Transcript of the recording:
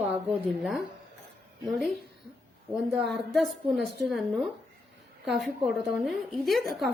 ಆಗೋದಿಲ್ಲ. ನೋಡಿ, ಒಂದು ಅರ್ಧ ಸ್ಪೂನಷ್ಟು ನಾನು ಕಾಫಿ ಪೌಡರ್ ತೊಗೊಂಡು ಇದೇ ಕಾಫಿ.